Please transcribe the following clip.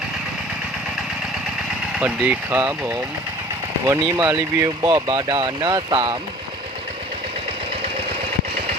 สวัสดีครับผม วันนี้มารีวิวบ่อบาดาลหน้า3